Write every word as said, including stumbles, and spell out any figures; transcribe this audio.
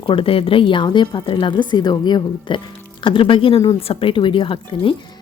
ಕೊಡದೇ ಇದ್ದರೆ ಯಾವುದೇ ಪಾತ್ರೆಲಾದರೂ ಸೀದೋಗೇ ಹೋಗುತ್ತೆ. ಅದ್ರ ಬಗ್ಗೆ ನಾನು ಒಂದು ಸಪ್ರೇಟ್ ವಿಡಿಯೋ ಹಾಕ್ತೀನಿ.